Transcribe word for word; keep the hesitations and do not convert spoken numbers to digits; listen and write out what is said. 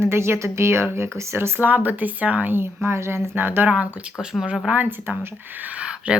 Не дає тобі якось розслабитися і майже, я не знаю, до ранку, тільки що може вранці там вже, вже.